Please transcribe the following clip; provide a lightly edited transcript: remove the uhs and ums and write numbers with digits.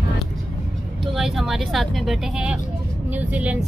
तो गाइस हमारे साथ में बैठे हैं न्यूजीलैंड।